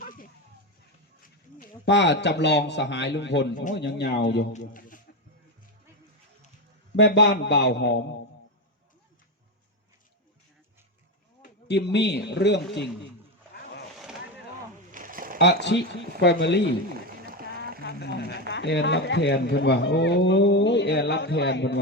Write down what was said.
ป้าจำลองสหายลุงพลโอ้ยยังยาวอยู่ แม่บ้านบ่าวหอม กิมมี่เรื่องจริง อาชิแฟมิลี่ แอนรับแทนเพิ่นว่า โอ้ยแอนรับแทนเพิ่นว่า